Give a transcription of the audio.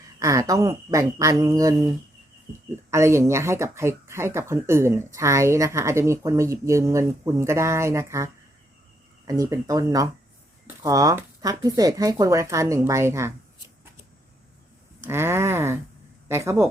ต้องแบ่งปันเงิน อะไรอย่างเงี้ยให้กับใครให้กับคนอื่นใช้นะคะ อาจจะมีคนมาหยิบยืมเงินคุณก็ได้นะคะ อันนี้เป็นต้นเนาะ ขอทักพิเศษให้คนวันอังคารหนึ่งใบค่ะ แต่เขาบอก